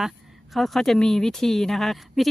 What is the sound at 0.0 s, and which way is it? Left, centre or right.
Speech, centre.